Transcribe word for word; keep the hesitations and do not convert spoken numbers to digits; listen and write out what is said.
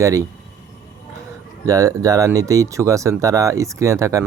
গাড়ি। যারা নিতে ইচ্ছুক আছেন তারা স্ক্রিনে থাকা।